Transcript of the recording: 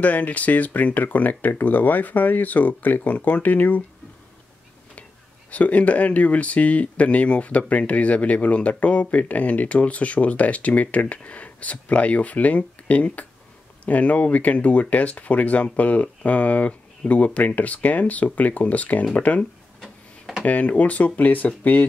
In the end it says printer connected to the Wi-Fi, so click on continue. So in the end you will see the name of the printer is available on the top, and it also shows the estimated supply of ink. And now we can do a test. For example, do a printer scan. So click on the scan button and also place a page.